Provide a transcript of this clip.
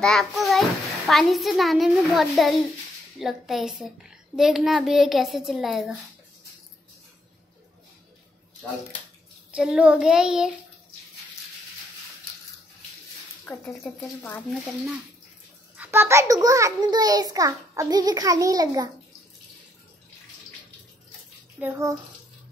है आपको गाइस, पानी से नहाने में बहुत डर लगता है इसे। देखना अभी ये कैसे चिल्लाएगा। चलो हो गया ये। कचर कचर बाद में करना। पापा डुगो हाथ में दो ये इसका, अभी भी खाने ही लगा। देखो।